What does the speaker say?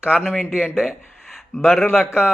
కారణం ఏంటి అంటే బర్రెలక్క.